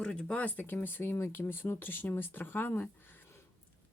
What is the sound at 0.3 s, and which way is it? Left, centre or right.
Speech, left.